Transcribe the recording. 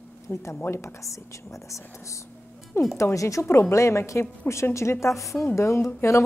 Ui, tá mole pra cacete, não vai dar certo isso. Então, gente, o problema é que o chantilly tá afundando. Eu não